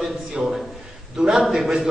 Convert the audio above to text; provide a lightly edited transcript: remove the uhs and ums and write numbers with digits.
Ascensione. Durante questo